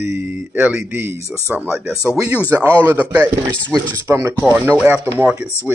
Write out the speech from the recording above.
LEDs or something like that. So we're using all of the factory switches from the car, no aftermarket switches.